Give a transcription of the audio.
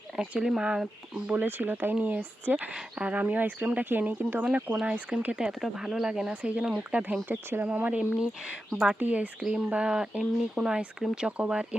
Actually মা বলেছিল তাই নিয়ে এসছে, আর আমিও আইসক্রিমটা খেয়ে নিই। কিন্তু আমার না কোনা আইসক্রিম খেতে এতটা ভালো লাগে না, সেই জন্য মুখটা ভেঙচাচ্ছিলাম। আমার এমনি বাটি আইসক্রিম বা এমনি কোনো ice cream, chocobar.